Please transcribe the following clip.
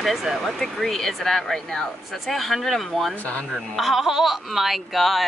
What is it? What degree is it at right now? Does that say 101? It's 101. Oh my god.